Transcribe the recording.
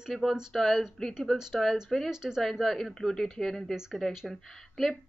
Slip-on styles, breathable styles, various designs are included here in this collection. Clip.